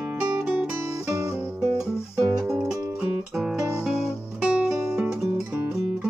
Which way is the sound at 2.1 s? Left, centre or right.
Centre.